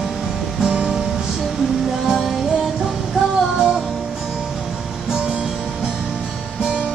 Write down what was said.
心内的痛苦。